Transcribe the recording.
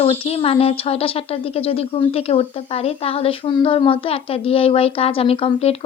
উঠি, মানে 6টা 7টার দিকে যদি ঘুম থেকে উঠতে পারি, তাহলে সুন্দর মতো একটা DIY কাজ আমি কমপ্লিট।